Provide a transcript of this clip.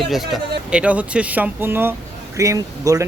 ড্রেসটা। এটা হচ্ছে সম্পূর্ণ ক্রিম গোল্ডেন।